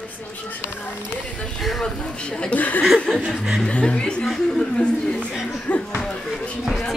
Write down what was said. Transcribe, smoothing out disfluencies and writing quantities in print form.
Все учимся в одном универе, даже живем в одной общаге. Выяснилось, что только здесь. Вот. Очень приятно.